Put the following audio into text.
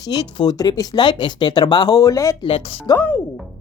Eat, food trip is life, este trabajo ulit. Let's go!